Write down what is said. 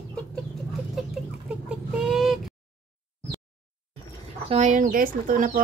Tik, tik, tik, tik, tik, tik, tik, tik, tik. So ngayon guys, luto na po.